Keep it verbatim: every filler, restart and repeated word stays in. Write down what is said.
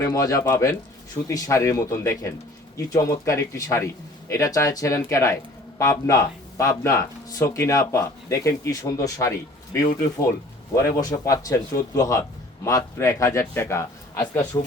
মজা পাবেন সুতির শাড়ির মতন। দেখেন কি চমৎকার একটি শাড়ি। এটা চাইছিলেন কেরায়? পাবনা, পাবনা সকিনা আপা। দেখেন কি সুন্দর শাড়ি, বিউটিফুল। ঘরে বসে পাচ্ছেন চোদ্দ হাত, মাত্র এক হাজার টাকা। আজকে।